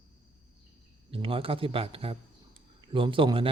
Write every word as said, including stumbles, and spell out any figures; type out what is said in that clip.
หนึ่งร้อยเก้าสิบ บาทครับ รวมส่งแล้วนะ